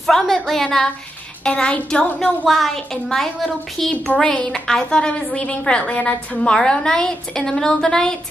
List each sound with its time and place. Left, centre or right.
0.0 s a woman's voice: centre
2.4 s a woman's voice: centre
4.1 s a woman's voice: centre